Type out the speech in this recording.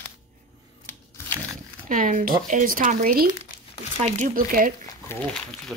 And it is Tom Brady. It's my duplicate. Cool. That's a good.